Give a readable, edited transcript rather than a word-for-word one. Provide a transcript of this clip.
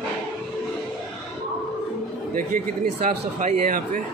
देखिए कितनी साफ सफाई है यहाँ पे।